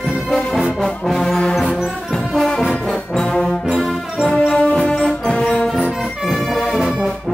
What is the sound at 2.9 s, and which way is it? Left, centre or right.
Brass instrument, centre.